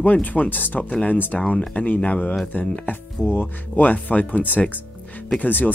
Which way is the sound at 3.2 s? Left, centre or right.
Left.